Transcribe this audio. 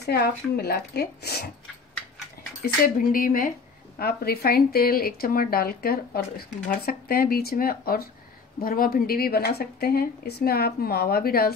इसे आप मिला के इसे भिंडी में आप रिफाइंड तेल 1 चम्मच डालकर और भर सकते हैं बीच में, और भरवा भिंडी भी बना सकते हैं। इसमें आप मावा भी डाल।